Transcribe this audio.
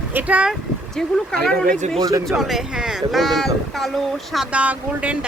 এটার যেগুলো কালার অনেক বেশি চলে, হ্যাঁ, লাল, কালো, সাদা, গোল্ডেন।